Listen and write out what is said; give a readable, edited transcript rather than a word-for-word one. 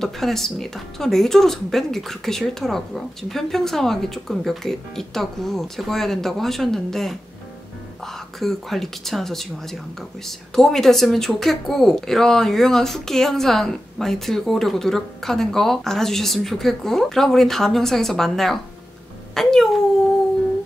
더 편했습니다. 전 레이저로 점 빼는 게 그렇게 싫더라고요. 지금 편평사마귀 조금 몇 개 있다고 제거해야 된다고 하셨는데 그 관리 귀찮아서 지금 아직 안 가고 있어요. 도움이 됐으면 좋겠고 이런 유용한 후기 항상 많이 들고 오려고 노력하는 거 알아주셨으면 좋겠고 그럼 우린 다음 영상에서 만나요. 안녕!